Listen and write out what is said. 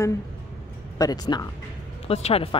But it's not. Let's try to find.